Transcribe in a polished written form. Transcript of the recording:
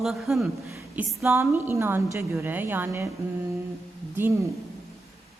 Allah'ın İslami inanca göre, yani din.